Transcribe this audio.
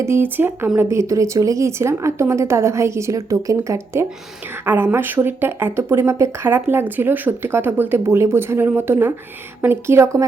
দিয়েছে, আমরা ভেতরে চলে গিয়েছিলাম। আর তোমাদের দাদাভাই গিয়েছিল টোকেন কাটতে। আর আমার শরীরটা এত পরিমাপে খারাপ লাগছিল, সত্যি কথা বলতে বলে বোঝানোর মতো না, মানে কীরকম।